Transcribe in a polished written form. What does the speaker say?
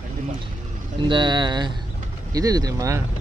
இந்த இது இருக்குது தெரியுமா?